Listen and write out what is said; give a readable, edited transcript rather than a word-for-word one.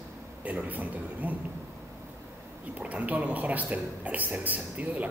el horizonte del mundo. Y por tanto, a lo mejor hasta el sentido de la